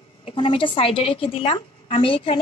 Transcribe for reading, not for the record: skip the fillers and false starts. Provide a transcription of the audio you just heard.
এখন আমি এটা সাইডে রেখে দিলাম। আমি এখানে